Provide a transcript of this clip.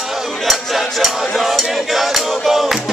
Dog ain't got no bone.